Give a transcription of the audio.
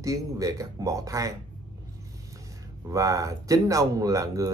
Tiếng về các mỏ than, và chính ông là người.